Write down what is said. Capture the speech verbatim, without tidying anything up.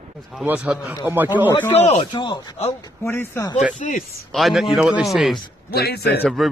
What's her, oh my god! Oh my god! Stop! Oh, what is that? What's this? I know. You know what this is? What is it? There's a